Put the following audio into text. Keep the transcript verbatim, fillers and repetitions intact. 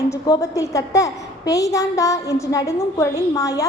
என்று கோபத்தில் கத்த, பேய்தான்டா என்று நடுங்கும் குரலில் மாயா.